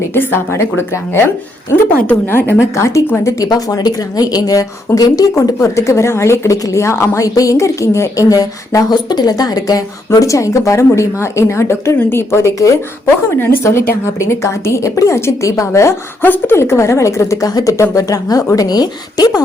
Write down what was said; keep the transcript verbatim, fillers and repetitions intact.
சொல்லிட்டு சாப்பாடை கொடுக்குறாங்க. இங்க பார்த்தோம்னா நம்ம கார்த்திக் வந்து தீபா ஃபோன் அடிக்கிறாங்க. எங்க உங்க எம்டியை கொண்டு போறதுக்கு வேற ஆளே கிடைக்கலையா? ஆமா, இப்போ எங்க இருக்கீங்க? எங்க நான் ஹாஸ்பிட்டல்ல தான் இருக்கேன். முடிச்சா இங்க வர முடியுமா? ஏன்னா டாக்டர் வந்து இப்போதைக்கு போக வேணாம்னு சொல்லிட்டாங்க அப்படின்னு கார்த்தி எப்படியாச்சும் தீபாவை ஹாஸ்பிட்டலுக்கு வரவழைக்கிறதுக்காக திட்டம் போடுறாங்க. உடனே தீபா.